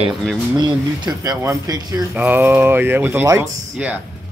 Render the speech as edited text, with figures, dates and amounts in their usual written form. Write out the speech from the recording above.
Me and you took that one picture. Oh, yeah, with the lights? Yeah.